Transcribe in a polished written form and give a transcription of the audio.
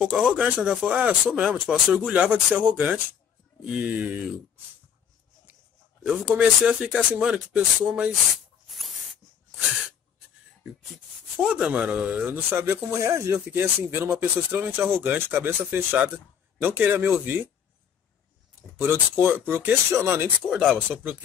pouco arrogante, né? Ela falou, ah, eu sou mesmo. Tipo, ela se orgulhava de ser arrogante. E eu comecei a ficar assim, mano, que pessoa mais... Que foda, mano. Eu não sabia como reagir. Eu fiquei assim, vendo uma pessoa extremamente arrogante, cabeça fechada, não queria me ouvir. Por eu questionar, nem discordava, só por eu